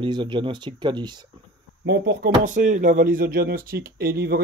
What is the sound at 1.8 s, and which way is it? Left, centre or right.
Speech, right.